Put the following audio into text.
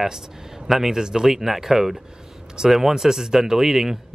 And that means it's deleting that code. So then once this is done deleting,